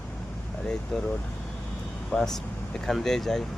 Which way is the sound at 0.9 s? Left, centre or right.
Centre.